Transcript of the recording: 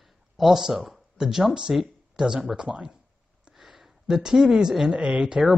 Also, the jump seat doesn't recline. The TV's in a terrible